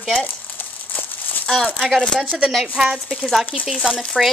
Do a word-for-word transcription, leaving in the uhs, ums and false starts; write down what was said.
Forget. Um, I got a bunch of the notepads because I keep these on the fridge.